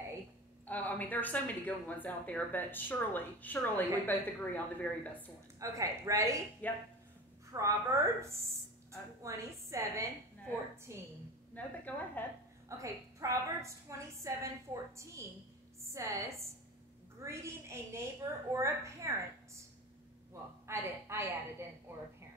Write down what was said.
Oh, I mean, there are so many good ones out there, but surely we both agree on the very best one. Okay, ready? Yep. Proverbs 27:14. No, but go ahead. Okay, Proverbs 27:14 says, greeting a neighbor or a parent. Well, I added in or a parent.